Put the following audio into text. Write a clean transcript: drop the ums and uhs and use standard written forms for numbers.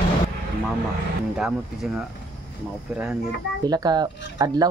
Mama, ning kamot gid siya nga maoperahan gid. Pila ka adlaw?